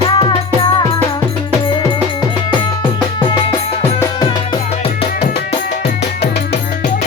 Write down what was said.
কান্দে।